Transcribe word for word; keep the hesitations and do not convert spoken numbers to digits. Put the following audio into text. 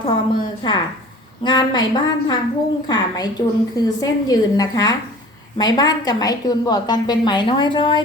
ทอมือค่ะ งานไหมบ้านทางพุ่งค่ะ ไหมจุนคือเส้นยืนนะคะ ไหมบ้านกับไหมจุนบวกกันเป็นไหมน้อยร้อย